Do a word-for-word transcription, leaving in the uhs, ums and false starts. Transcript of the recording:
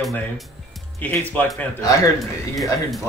Name. He hates Black Panther. I heard. I heard.